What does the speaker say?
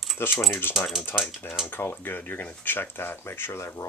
This one you're just not going to tighten down and call it good. You're going to check that, make sure that